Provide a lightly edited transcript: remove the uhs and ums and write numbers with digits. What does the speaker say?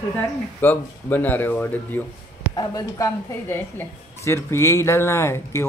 સુધારીને. કબ બના રહે હો અડદિયો? આ બધું કામ થઈ જાય એટલે. सिर्फ यही डालना है कि?